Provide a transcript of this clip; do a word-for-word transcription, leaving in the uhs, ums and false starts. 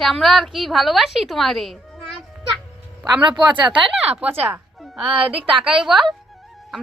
আমরা আর কি ভালোবাসি তোমারে? আমরা পচা, তাই না? পচা। হ্যাঁ, এদিক তাকাই বল।